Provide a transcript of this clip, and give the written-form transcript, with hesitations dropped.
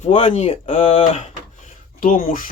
Плані тому, що.